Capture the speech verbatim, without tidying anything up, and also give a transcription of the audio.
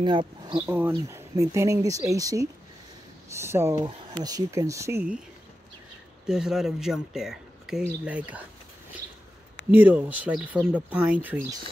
Up on maintaining this A C. So as you can see, there's a lot of junk there, okay, like needles, like from the pine trees.